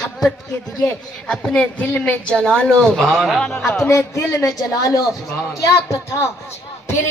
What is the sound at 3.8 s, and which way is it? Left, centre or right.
A man's voice, left.